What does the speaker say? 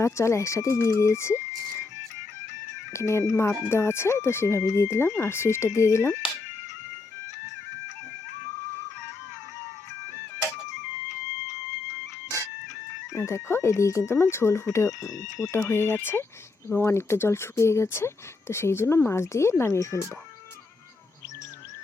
আর চাল একসাথে দিয়ে দিয়েছি। এখানে মাপ দেওয়া আছে, তো সেভাবে দিয়ে দিলাম। আর সুইচটা দিয়ে দিলাম। দেখো এদিকে কিন্তু আমার ঝোল ফোটা হয়ে গেছে এবং অনেকটা জল শুকিয়ে গেছে, তো সেই জন্য মাছ দিয়ে নামিয়ে ফেলবো।